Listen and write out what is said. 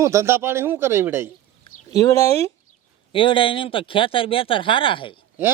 હું ધંધા પાણી શું કરે ઈવડાઈ? ઈવડાઈ ઈવડાઈ તો ખેતર બેતર હારા હે. હે?